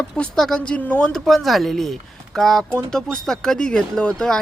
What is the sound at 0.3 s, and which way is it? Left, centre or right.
Speech, centre.